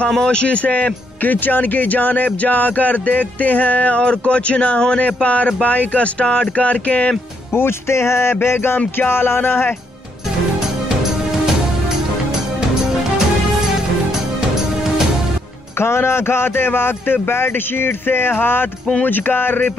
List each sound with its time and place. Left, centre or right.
0.1 s speech: centre
7.5 s music: left
8.7 s speech: left
15.8 s speech: left